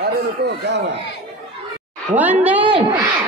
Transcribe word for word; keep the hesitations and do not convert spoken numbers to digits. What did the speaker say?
अरे रुको, क्या हुआ? वंदे।